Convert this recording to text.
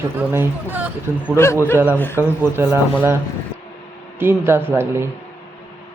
शकलो नाही. इथून पुढं पोहोचायला, मुक्कामी पोहोचायला आम्हाला 3 तास लागले.